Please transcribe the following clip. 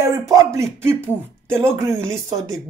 Republic people, they no gree release Sunday.